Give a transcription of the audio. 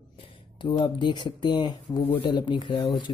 तो आप देख सकते हैं वो बोतल अपनी ख़राब हो चुकी।